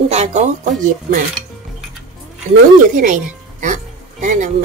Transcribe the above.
Ta có dịp mà nướng như thế này nè. Đó.